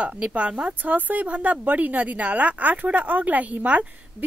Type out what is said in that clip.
नेपालमा 600 भन्दा बढी नदी नाला, 8वटा अग्ला हिमाल,